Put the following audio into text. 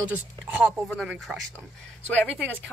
Just hop over them and crush them. So everything is